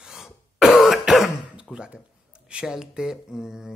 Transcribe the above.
Scusate, scelte.